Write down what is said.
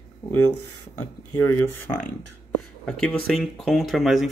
Here you find. Aqui você encontra mais.